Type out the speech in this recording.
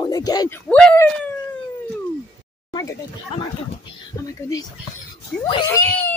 Again. Woo! Oh my goodness, oh my goodness, oh my goodness. Wee!